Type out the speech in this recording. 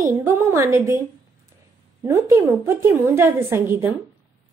இன்பமுமானது. 133வது சங்கீதம்.